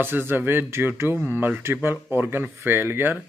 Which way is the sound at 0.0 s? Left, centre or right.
Right.